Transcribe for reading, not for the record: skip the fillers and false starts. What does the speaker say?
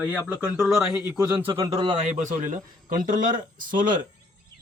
हे आपलं कंट्रोलर आहे, इकोझनचं कंट्रोलर आहे बसवलेलं. Controller solar.